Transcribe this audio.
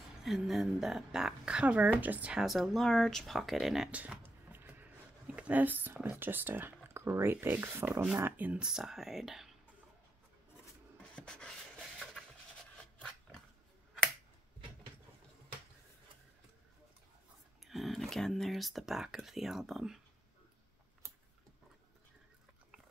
And then the back cover just has a large pocket in it, like this, with just a great big photo mat inside. And again, there's the back of the album.